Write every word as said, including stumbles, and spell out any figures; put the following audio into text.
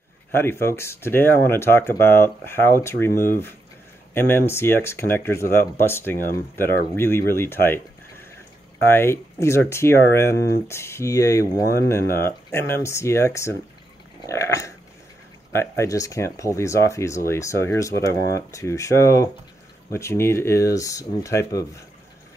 Howdy folks, today I want to talk about how to remove M M C X connectors without busting them that are really, really tight. I these are T R N T A one and uh, M M C X, and uh, I, I just can't pull these off easily. So here's what I want to show. What you need is some type of